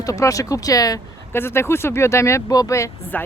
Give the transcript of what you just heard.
To proszę, kupcie gazetę Chuj sobie ode mnie, byłoby.